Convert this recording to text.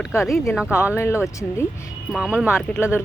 కాదు, ఇది నాకు ఆన్లైన్లో వచ్చింది. మామూలు మార్కెట్లో.